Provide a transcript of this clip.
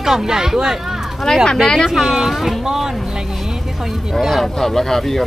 กล่องใหญ่ด้วย อะไรถามได้นะคะ คิมมอนอะไรอย่างงี้ที่เขาฮิตกัน ถามราคาพี่เขา